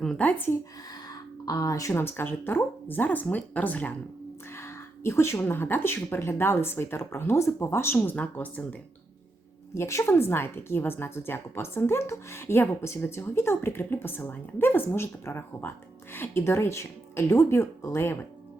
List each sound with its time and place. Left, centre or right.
0.0 s a woman's voice: centre
1.5 s speech: left
1.9 s a woman's voice: left
4.5 s speech: left; by 8.6 s centre
9.7 s a woman's voice: left